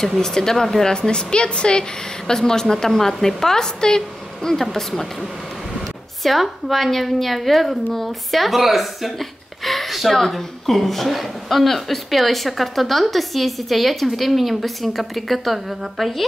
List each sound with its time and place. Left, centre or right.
0.0 s a woman's voice: centre
6.2 s speech: centre